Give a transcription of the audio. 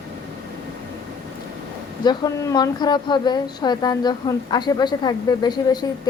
যখন মন খারাপ হবে, শয়তান যখন আশেপাশে থাকবে, বেশি বেশি।